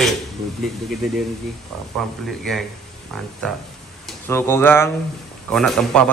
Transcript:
Dua plate untuk kita dia nanti. Papan pelit geng. Mantap. So korang, kau nak tempah.